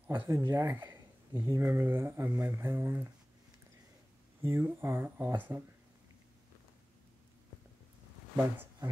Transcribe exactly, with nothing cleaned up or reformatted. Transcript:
Also, Jack, if you remember the, of my play along, you are awesome. But I'm